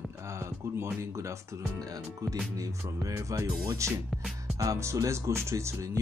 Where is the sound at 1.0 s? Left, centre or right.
Right.